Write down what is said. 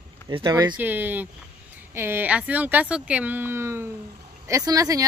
Esta vez. Porque ha sido un caso que es una señora.